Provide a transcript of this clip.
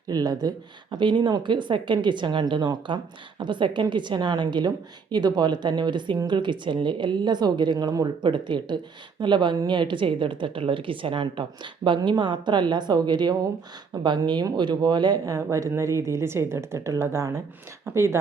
ഉള്ളത്. അപ്പോൾ ഇനി നമുക്ക് സെക്കൻഡ് കിച്ചൺ കണ്ട് നോക്കാം. അപ്പോൾ സെക്കൻഡ് കിച്ചൺ ആണെങ്കിലും ഇതുപോലെ തന്നെ ഒരു സിംഗിൾ കിച്ചണിൽ എല്ലാ സൗകര്യങ്ങളും ഉൾപ്പെടുത്തിയിട്ട് നല്ല ഭംഗിയായിട്ട് ചെയ്തെടുത്തിട്ടുള്ളൊരു കിച്ചണാണ് കേട്ടോ. ഭംഗി മാത്രമല്ല, സൗകര്യവും ഭംഗിയും ഒരുപോലെ വരുന്ന രീതിയിൽ ചെയ്തെടുത്തിട്ടുള്ളതാണ്. അപ്പോൾ.